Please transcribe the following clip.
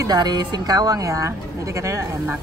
Dari Singkawang ya, jadi katanya enak.